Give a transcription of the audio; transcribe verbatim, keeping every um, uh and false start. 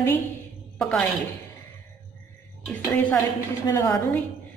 पकाएंगे। इस तरह ये सारे पीसेस में लगा दूंगी।